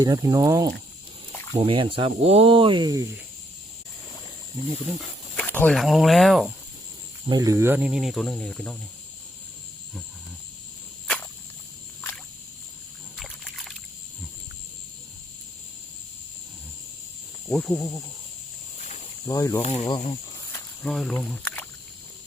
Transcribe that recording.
นะพี่น้อง โมเมนซ้ำโอ้ย นี่นี่ตัวนึงถอยหลังลงแล้ว ไม่เหลือนี่นี่นี่ตัวนึงนี่พี่น้องนี่ โอ้ยผู้ ลอยลงลง ลอยลง